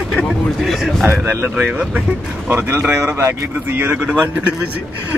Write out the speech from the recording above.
അതെ, നല്ല driver, original driver ബാക്കിലിട്ട് സിഇഒനെ കൊണ്ട് വണ്ടി പിടിപ്പിച്ച്.